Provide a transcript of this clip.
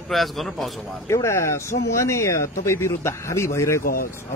प्रयास गर्नु पाउँछ उहाँहरूले। एउटा समूह नै तपाईँ विरुद्ध हाबी भइरहेको छ।